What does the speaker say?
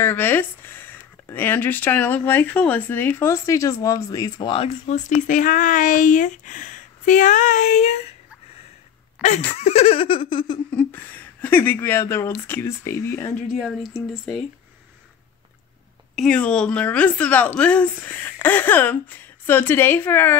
Nervous. Andrew's trying to look like Felicity. Felicity just loves these vlogs. Felicity, say hi. Say hi. I think we have the world's cutest baby. Andrew, do you have anything to say? He's a little nervous about this. So today for our